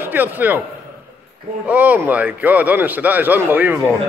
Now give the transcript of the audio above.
Yourself. Oh my God, honestly, that is unbelievable.